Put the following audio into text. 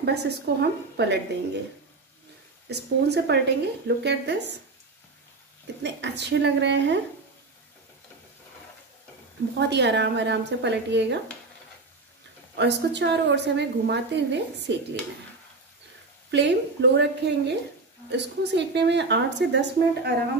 बस इसको हम पलट देंगे, स्पून से पलटेंगे। Look at this, कितने अच्छे लग रहे हैं। बहुत ही आराम आराम से पलटिएगा और इसको चारों ओर से हमें घुमाते हुए सेक लेना है। फ्लेम लो रखेंगे। इसको सेकने में 8 से 10 मिनट आराम।